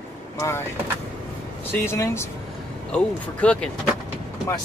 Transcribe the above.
My seasonings. Oh, for cooking. My